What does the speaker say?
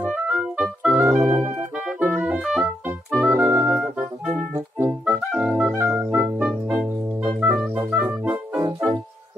(no speech)